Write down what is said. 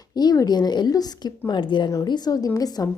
ಈ ವಿಡಿಯೋನ ಎಲ್ಲೂ ಸ್ಕಿಪ್ ಮಾಡ್ದಿರಾ ನೋಡಿ. ಸೊ ನಿಮಗೆ.